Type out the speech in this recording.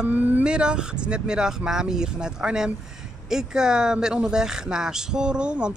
Middag, het is net middag, Mami hier vanuit Arnhem. Ik ben onderweg naar Schoorl, want